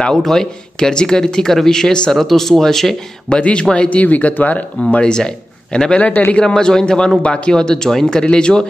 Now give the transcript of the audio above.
Doubt હોય કે અરજી કઈ રીતથી કરવી છે, શરતો શું હશે, બધી જ માહિતી વિગતવાર મળી જાય. એના પહેલાં ટેલિગ્રામમાં જોઈન થવાનું બાકી હોય તો જોઈન કરી લેજો.